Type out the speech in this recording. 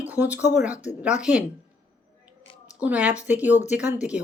খোঁজ খবর রাখেন, কোনো অ্যাপস থেকে হোক, যেখান থেকে।